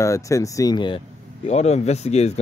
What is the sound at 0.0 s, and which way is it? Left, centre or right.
Speech, centre.